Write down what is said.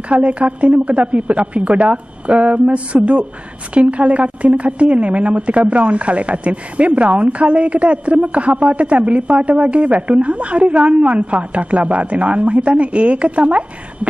Colour එකක් තියෙන. මොකද අපි ගොඩාක්ම සුදු ස්කින් කලර් එකක් තියෙන කට්ටිය නෙමෙයි. නමුත් ටිකක් බ්‍රවුන් කලර් එකක් තියෙන. මේ බ්‍රවුන් කලර් එකට ඇත්තටම කහ පාට, තැඹිලි පාට වගේ වැටුනහම හරි රන්වන් පාටක් ලබා දෙනවා. මම හිතන්නේ ඒක තමයි.